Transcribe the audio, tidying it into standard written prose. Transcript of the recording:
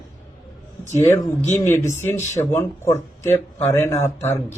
যে রুগী মেডিসিন সেবন করতে পারে না তার।